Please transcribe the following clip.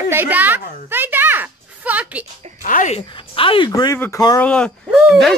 They die, they die. Fuck it. I agree with Carla.